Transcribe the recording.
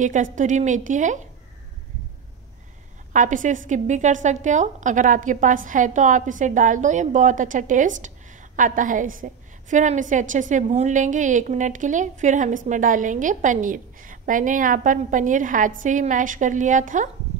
ये कस्तूरी मेथी है, आप इसे स्किप भी कर सकते हो, अगर आपके पास है तो आप इसे डाल दो, ये बहुत अच्छा टेस्ट आता है इसे। फिर हम इसे अच्छे से भून लेंगे 1 मिनट के लिए। फिर हम इसमें डालेंगे पनीर। मैंने यहाँ पर पनीर हाथ से ही मैश कर लिया था।